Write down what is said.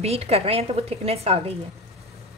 Beat कर रहे हैं तो वो थिकनेस आ गई है।